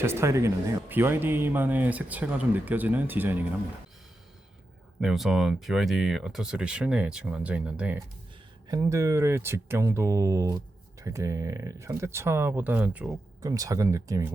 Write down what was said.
제 스타일이기는 해요. BYD만의 색채가 좀 느껴지는 디자인이긴 합니다. 네, 우선 BYD Atto 3 실내에 지금 앉아 있는데 핸들의 직경도 되게 현대차보다는 조금 작은 느낌이고.